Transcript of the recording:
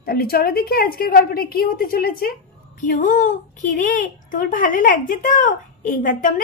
তাহলে চলো দেখি আজকের গল্পটা কি হতে চলেছে। পিহু, কিরে তোর ভালো লাগছে তো? এইবার তো আমরা